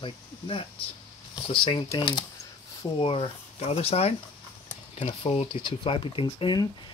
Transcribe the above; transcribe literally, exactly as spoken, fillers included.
Like that. So same thing for the other side. You're gonna fold the two flappy things in.